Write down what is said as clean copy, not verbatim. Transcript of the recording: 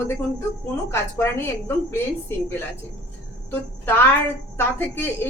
মধ্যে কিন্তু কোনো কাজ করা নেই, একদম প্লেন সিম্পল আছে। তো তা থেকে এই